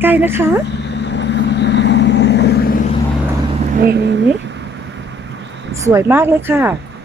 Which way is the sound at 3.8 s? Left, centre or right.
Right.